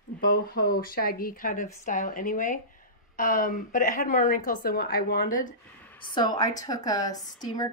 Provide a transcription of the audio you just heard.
boho shaggy kind of style anyway. But it had more wrinkles than what I wanted. So I took a steamer.